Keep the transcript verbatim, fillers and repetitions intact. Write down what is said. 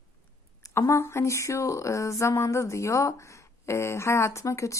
Ama hani şu e, zamanda diyor e, hayatıma kötü.